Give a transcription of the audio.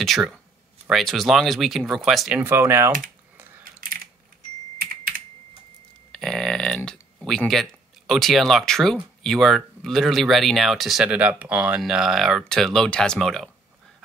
To true, right? So as long as we can request info now, and we can get OTA unlock true, you are literally ready now to set it up on, or to load Tasmota.